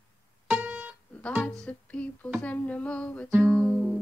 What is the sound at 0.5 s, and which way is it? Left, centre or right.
Music, right.